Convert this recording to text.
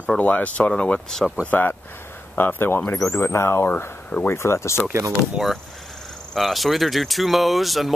Fertilized, so I don't know what's up with that. If they want me to go do it now or wait for that to soak in a little more. So either do two mows and